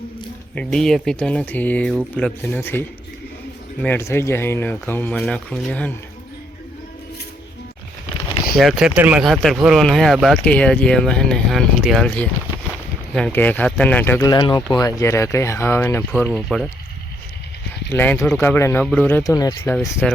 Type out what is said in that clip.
DAP તો નથી, એ ઉપલબ્ધ નથી. મેળ થઈ જાય, એને ઘઉંમાં નાખવું છે ને. ત્યાં ખેતરમાં ખાતર ફોરવાનું છે, આ બાકી છે હજી. એમાં હે ને હાન સુધી હાલ છે, કારણ કે ખાતરના ઢગલા ન પોહાય જ્યારે કંઈ, હા, એને ફોરવું પડે. એટલે અહીં થોડુંક આપણે નબળું રહેતું ને એટલા વિસ્તાર.